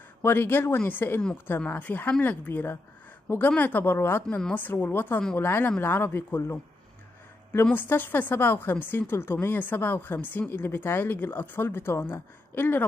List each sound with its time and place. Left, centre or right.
0.2 s speech: left
7.7 s speech: left